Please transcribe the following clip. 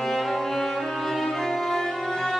(no speech)